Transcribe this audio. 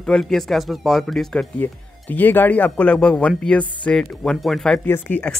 12 PS के आसपास power produce करती है। तो ये गाड़ी आपको लगभग 1 PS से 1.5 PS की।